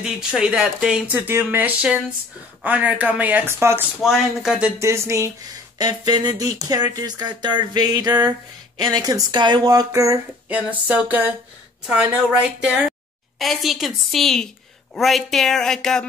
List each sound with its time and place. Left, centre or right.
0.0 s speech: centre
3.5 s speech: right
4.0 s speech: centre
4.7 s speech: right
5.8 s speech: right
10.5 s speech: centre
11.8 s speech: centre
13.4 s a woman's voice: centre